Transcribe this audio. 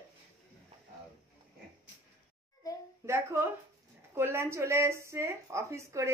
দেখো কল্যাণ চলে এসছে অফিস করে।